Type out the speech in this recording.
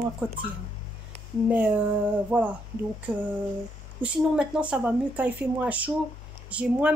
À côté. Hein. Mais voilà, donc ou sinon maintenant ça va mieux quand il fait moins chaud, j'ai moins.